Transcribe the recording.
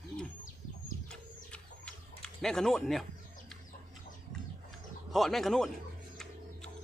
ແມງຂະໜູນນີ້ ທອດແມງຂະໜູນ.